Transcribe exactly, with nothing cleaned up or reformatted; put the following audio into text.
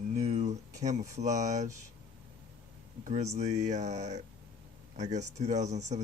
New camouflage Grizzly, uh, I guess two thousand seven.